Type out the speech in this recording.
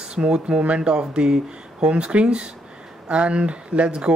Smooth movement of the home screens. And let's go.